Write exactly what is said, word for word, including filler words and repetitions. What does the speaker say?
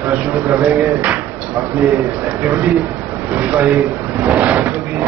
शुरू कर देंगे अपनी एक्टिविटी, उसका ही।